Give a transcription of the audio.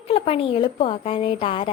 അടുക്കള പണി എളുപ്പമാക്കാനായിട്ട് ആരാ?